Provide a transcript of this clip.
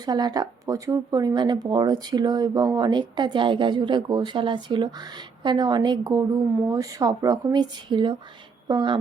গোশালাটা প্রচুর পরিমাণে বড় ছিল এবং অনেকটা জায়গা জুড়ে গোশালা ছিল। এখানে অনেক গরু মোষ সব রকমই ছিল এবং।